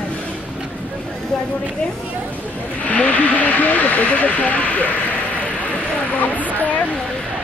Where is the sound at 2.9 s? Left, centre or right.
Left.